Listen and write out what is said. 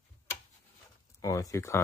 Or if you can't.